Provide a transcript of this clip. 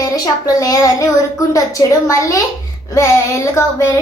వేరే షాప్లో లేదని ఉరుక్కుంటూ వచ్చాడు. మళ్ళీ వెళ్ళుకో వేరే.